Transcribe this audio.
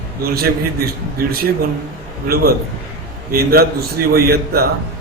200पैकी 150 गुण मिळवत केंद्रात दुसरी व इयत्ता.